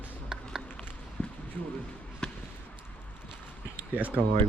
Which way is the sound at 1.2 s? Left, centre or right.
Left.